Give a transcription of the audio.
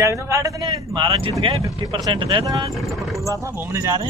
काटे थे महाराज जीत गए, 50% दे था आज, तो कोई बात ना, घूमने जा रहे हैं।